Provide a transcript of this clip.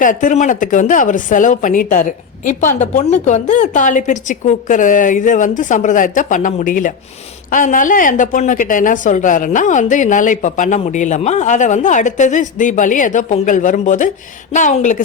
திருமணத்துக்கு வந்து அவர் செலவு பண்ணிட்டாரு. இப்போ அந்த பொண்ணுக்கு வந்து தாலி பிரித்து கூக்குற இது வந்து சம்பிரதாயத்தை பண்ண முடியல. அதனால் அந்த பொண்ணுக்கிட்ட என்ன சொல்கிறாருன்னா வந்து என்னால் இப்போ பண்ண முடியலம்மா, அதை வந்து அடுத்தது தீபாவளி ஏதோ பொங்கல் வரும்போது நான் உங்களுக்கு